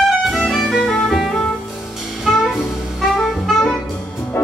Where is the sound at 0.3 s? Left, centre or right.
Centre.